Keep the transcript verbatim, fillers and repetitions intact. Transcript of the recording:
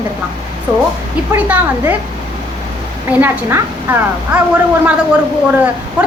இருந்திருக்கலாம். ஸோ இப்படித்தான் வந்து என்னாச்சுன்னா, ஆஹ், ஒரு ஒரு மத ஒரு ஒரு.